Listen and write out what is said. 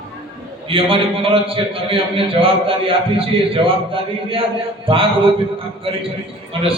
એ અમારી ફરજ છે. તમે અમને જવાબદારી આપી છે, એ જવાબદારીના ભાગરૂપે કામ કરી છે અને.